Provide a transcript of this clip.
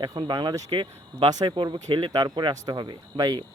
এখন বাংলাদেশকে বাছাই পর্ব খেলে তারপরে আসতে হবে ভাই।